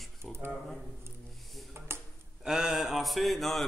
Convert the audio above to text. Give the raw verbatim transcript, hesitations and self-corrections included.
Je sais plus trop quoi. Ah oui, Euh, en fait, non,